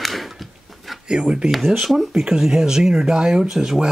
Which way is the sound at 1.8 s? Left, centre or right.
Centre.